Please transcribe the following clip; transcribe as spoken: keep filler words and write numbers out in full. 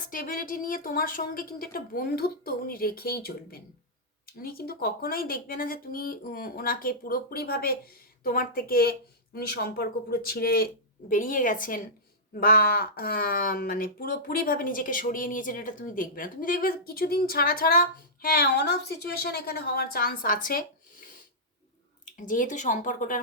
Stability নিয়ে তোমার সঙ্গে কিন্তু একটা বন্ধুত্ব উনি রেখেই চলবেন। উনি কিন্তু কখনোই দেখবে না যে তুমি ওনাকে পুরোপুরিভাবে তোমার থেকে উনি সম্পর্ক পুরো ছিঁড়ে বেরিয়ে গেছেন বা মানে পুরোপুরিভাবে নিজেকে সরিয়ে নিয়েছেন, এটা তুমি দেখবে না। তুমি দেখবে কিছুদিন ছাড়া ছাড়া হ্যাঁ on of situation এখানে হওয়ার চান্স আছে, যেহেতু সম্পর্কটার।